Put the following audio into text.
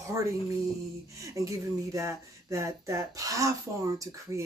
Supporting me and giving me that platform to create.